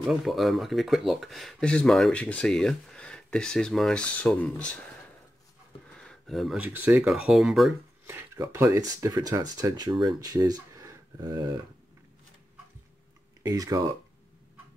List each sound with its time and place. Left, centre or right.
0.0 s speech: centre
13.4 s speech: centre